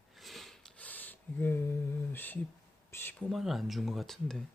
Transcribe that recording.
이게 15만원 안 준 것 같은데.